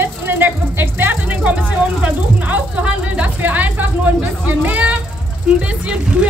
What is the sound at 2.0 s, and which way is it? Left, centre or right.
Speech, right.